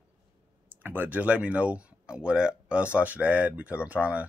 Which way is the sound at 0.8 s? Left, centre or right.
Right.